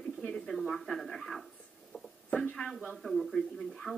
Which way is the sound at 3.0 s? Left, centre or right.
Centre.